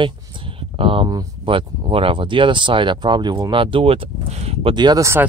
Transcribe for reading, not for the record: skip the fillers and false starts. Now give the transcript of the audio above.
But whatever. The other side, I probably will not do it. But the other side